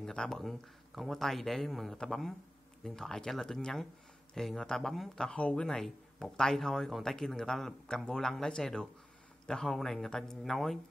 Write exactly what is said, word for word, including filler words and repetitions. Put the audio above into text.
Người ta bận không có tay để mà người ta bấm điện thoại trả lời tin nhắn, thì người ta bấm, ta hold cái này một tay thôi, còn tay kia là người ta cầm vô lăng lái xe được. Ta hold này người ta nói.